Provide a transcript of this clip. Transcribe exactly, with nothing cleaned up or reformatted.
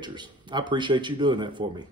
I appreciate you doing that for me.